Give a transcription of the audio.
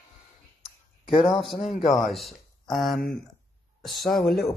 Good afternoon, guys. So a little